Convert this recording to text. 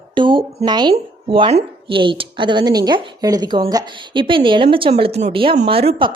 2918. அதை வந்து நீங்கள் எழுதிக்கோங்க. இப்போ இந்த எலுமிச்சம்பழத்தினுடைய மறுபக்கம்.